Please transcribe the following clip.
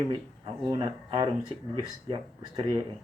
Aunat arum sik Dios ya posterior.